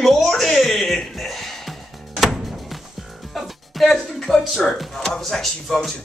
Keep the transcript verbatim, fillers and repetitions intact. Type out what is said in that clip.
Morning! Ashton Kutcher. I was actually voted.